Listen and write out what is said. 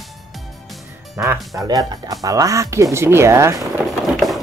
Nah, kita lihat ada apa lagi ya di sini ya.